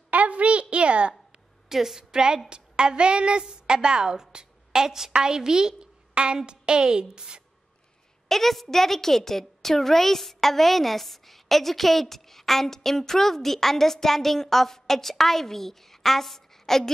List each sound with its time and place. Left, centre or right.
0.1 s a sound: right
1.7 s a woman's voice: centre
8.3 s a woman's voice: centre